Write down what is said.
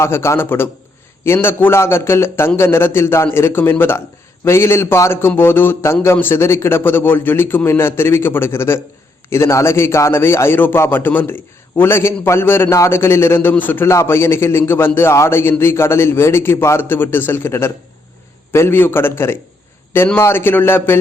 காணப்படும். இந்த கூழாங்கற்கள் தங்க நிறத்தில் தான் இருக்கும் என்பதால் வெயிலில் பார்க்கும் போது தங்கம் சிதறி கிடப்பது போல் ஜொலிக்கும் என தெரிவிக்கப்படுகிறது. இதன் அழகை காணவே ஐரோப்பா மட்டுமன்றி உலகின் பல்வேறு நாடுகளில் இருந்தும் சுற்றுலா பயணிகள் இங்கு வந்து ஆடையின்றி கடலில் வேடிக்கை பார்த்துவிட்டு செல்கின்றனர். பெல்வியூ கடற்கரை. டென்மார்க்கில் உள்ள.